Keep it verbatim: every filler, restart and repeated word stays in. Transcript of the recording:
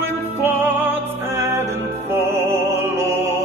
In thought and in thought.